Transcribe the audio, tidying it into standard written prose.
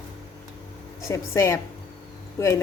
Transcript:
แซ่บๆเปื่อย